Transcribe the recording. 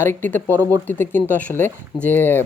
আরেকটিতে পরবর্তীতে কিন্তু আসলে যে